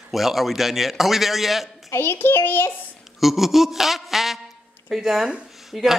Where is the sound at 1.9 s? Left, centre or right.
Left.